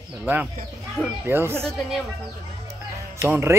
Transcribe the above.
¿Verdad? Dios. Nosotros teníamos antes. Son ricos.